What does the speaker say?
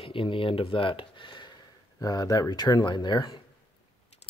In the end of that return line there.